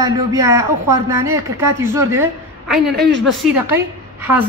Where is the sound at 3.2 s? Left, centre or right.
Centre.